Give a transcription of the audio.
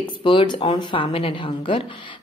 Experts on famine and hunger.